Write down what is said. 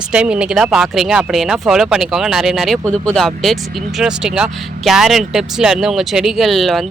Time இன்றைக்கி தான் பார்க்குறீங்க அப்படின்னா ஃபாலோ பண்ணிக்கோங்க. நிறைய நிறைய புது புது அப்டேட்ஸ், இன்ட்ரெஸ்டிங்காக கேர் அண்ட் டிப்ஸ்லேருந்து உங்கள் செடிகள் வந்து.